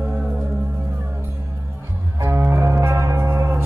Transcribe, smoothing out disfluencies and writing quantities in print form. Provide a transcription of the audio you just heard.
(no speech)